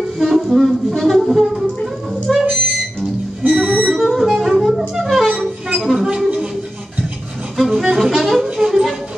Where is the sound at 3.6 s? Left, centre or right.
Right.